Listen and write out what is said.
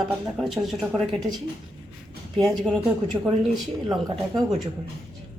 পাতলা করে ছোটো ছোটো করে কেটেছি। পেঁয়াজগুলোকে কুচো করে নিয়েছি, লঙ্কাটাকেও কুচো করে নিয়েছি।